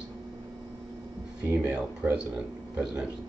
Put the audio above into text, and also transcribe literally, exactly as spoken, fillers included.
Female president, presidential.